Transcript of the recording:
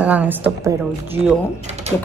Hagan esto, pero yo lo que